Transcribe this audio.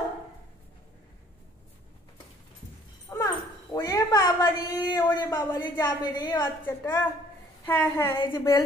মা, ওরে বাবারে, ওরে বাবারে, যাবে রে বাচ্চাটা। হ্যাঁ হ্যাঁ, এই যে বেল।